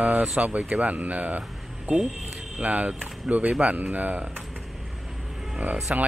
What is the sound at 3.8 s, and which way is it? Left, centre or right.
Speech, right.